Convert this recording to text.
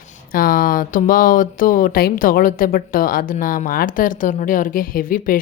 ತುಂಬ ಹೊತ್ತು time ತೊಗೊಳುತ್ತೆ, but ಅದನ್ನು ಮಾಡ್ತಾ ಇರ್ತಾರೆ ನೋಡಿ, ಅವ್ರಿಗೆ ಹೆವಿ.